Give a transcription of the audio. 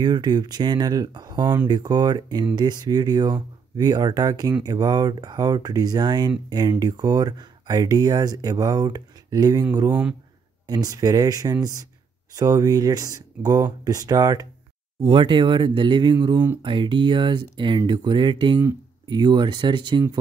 YouTube channel Home Decor. In this video we are talking about how to design and decor ideas about living room inspirations. So we let's go to start. Whatever the living room ideas and decorating you are searching for.